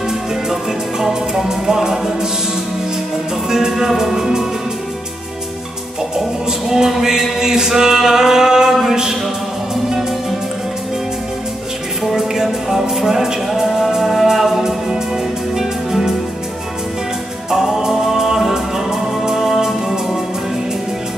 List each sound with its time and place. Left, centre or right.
0.3 s music: centre
3.4 s music: centre
6.1 s music: centre
7.3 s chant: centre
12.2 s music: centre
17.5 s music: centre